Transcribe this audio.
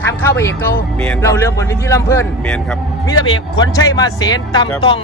ถามข่าวพระเอกเก่า แม่นครับ เล่าเรื่องบนเวทีลำเพลิน แม่นครับ มีแต่พระเอกขวัญชัยมาเสน ตำต้อง